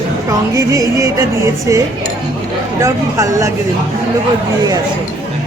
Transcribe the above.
সঙ্গে যে এই যে এটা দিয়েছে, এটাও কি ভালো লাগে, দেখুন কি সুন্দর করে দিয়ে গেছে।